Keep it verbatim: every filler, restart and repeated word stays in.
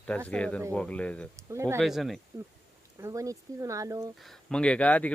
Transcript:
टचके येतं, खोकलं येतं, खोकायचं नाही. वणीच तिथून आलो. मग हे का तिकडे.